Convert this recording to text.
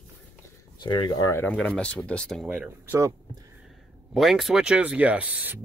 So here you go. All right, I'm going to mess with this thing later. So blank switches, yes.